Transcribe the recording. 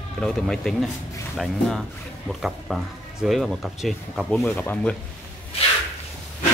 Kết nối từ máy tính này, đánh một cặp dưới và một cặp trên, một cặp 40, cặp 30.